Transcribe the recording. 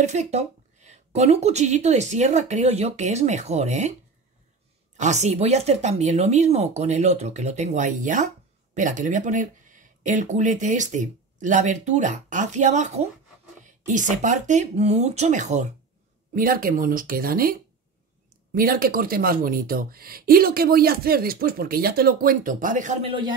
Perfecto. Con un cuchillito de sierra creo yo que es mejor, ¿eh? Así, voy a hacer también lo mismo con el otro, que lo tengo ahí ya. Espera, que le voy a poner el culete este, la abertura hacia abajo y se parte mucho mejor. Mirad qué monos quedan, ¿eh? Mirad qué corte más bonito. Y lo que voy a hacer después, porque ya te lo cuento, para dejármelo ya.